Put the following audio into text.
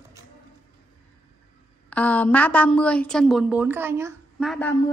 Mã 30, chân 44 các anh nhá. Mã 30.